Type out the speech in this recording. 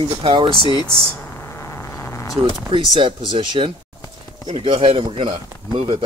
The power seats to its preset position. I'm going to go ahead and we're going to move it